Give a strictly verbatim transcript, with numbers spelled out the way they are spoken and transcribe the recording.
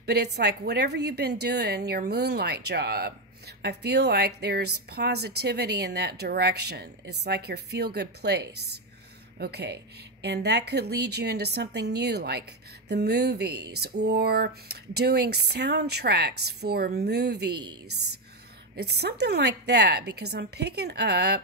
But it's like whatever you've been doing, your moonlight job, I feel like there's positivity in that direction. It's like your feel-good place. Okay, and that could lead you into something new, like the movies or doing soundtracks for movies. It's something like that, because I'm picking up.